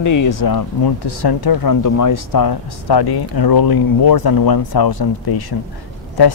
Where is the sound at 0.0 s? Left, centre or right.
Left.